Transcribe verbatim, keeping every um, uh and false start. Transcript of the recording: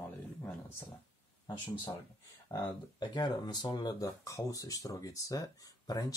Olaylik, mana masalan. Mana shu misolga. Agar misollarda qavs ishtirok etsa, birinchi.